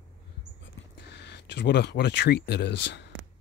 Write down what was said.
Just what a treat that is.